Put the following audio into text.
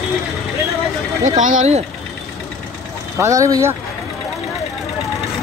ये कहाँ जा रही है, कहाँ जा रही है भैया?